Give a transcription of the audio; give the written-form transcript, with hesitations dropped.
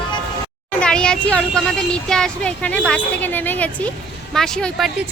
দাঁড়িয়ে আছি, অরূপ আমাদের নিতে আসবে। এখানে বাস থেকে নেমে গেছি, মাসি ওই পার দিয়ে।